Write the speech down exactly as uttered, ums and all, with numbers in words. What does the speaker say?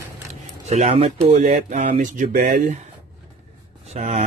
Salamat po ulit, uh, Miss Jubel, sa